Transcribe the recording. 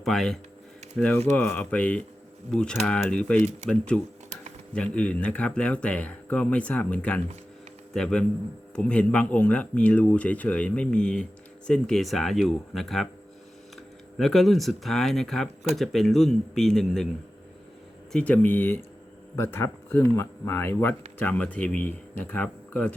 ไป แล้วก็เอาไปบูชาหรือไปบรรจุ อย่างอื่นนะครับ แล้วแต่ก็ไม่ทราบเหมือนกัน แต่ผมเห็นบางองค์แล้วมีรูเฉยๆ ไม่มีเส้นเกศาอยู่นะครับ แล้วก็รุ่นสุดท้ายนะครับ ก็จะเป็นรุ่นปี 11 ที่จะมี ประทับเครื่องหมายวัดจามเทวีนะครับ ก็จะ